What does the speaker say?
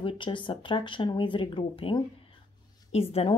Which is subtraction with regrouping, is the